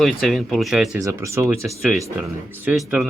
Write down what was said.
Він, виходить, і запресовується з цієї сторони. З цієї сторони.